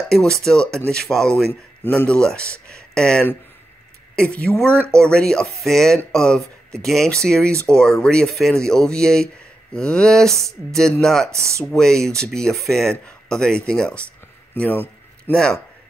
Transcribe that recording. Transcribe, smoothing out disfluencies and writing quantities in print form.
It was still a niche following nonetheless. And if you weren't already a fan of the game series or already a fan of the OVA, this did not sway you to be a fan of anything else. You know? Now,